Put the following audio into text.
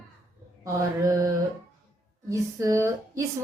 और इस।